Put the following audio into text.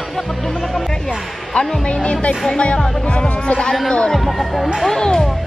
Dapat duman na kami kaya. Ano, may hinihintay po kaya kami sila Anton. Oo.